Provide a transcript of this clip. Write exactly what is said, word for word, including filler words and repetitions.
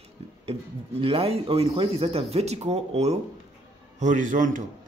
Lines or inequalities that are vertical or horizontal.